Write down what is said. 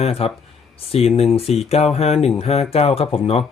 ครับ 41495159 ครับผมเนาะ